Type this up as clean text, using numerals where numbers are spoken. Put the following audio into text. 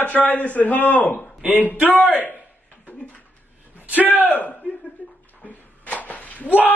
Try this at home. In 3, 2, 1.